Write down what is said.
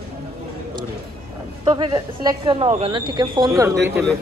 तो फिर सिलेक्ट करना होगा ना, ठीक है, फ़ोन कर लूँगी फिर मैं।